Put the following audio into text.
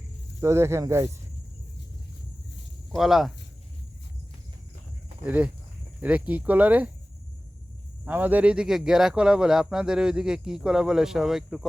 তো দেখেন গাইস, কলা, এটা কি কলা রে? আমাদের এইদিকে গেরা কলা বলে, আপনাদের ওইদিকে কি কলা বলে সবাই একটু।